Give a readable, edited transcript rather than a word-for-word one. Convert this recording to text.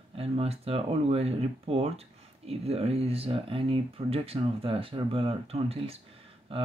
And must always report if there is any projection of the cerebellar tonsils.